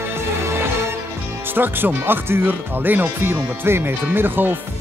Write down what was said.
Straks om 8 uur, alleen op 402 meter middengolf.